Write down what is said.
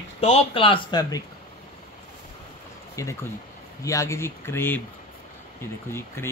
Top class fabric. ये देखो जी, ये आगे जी क्रेब, ये देखो जी।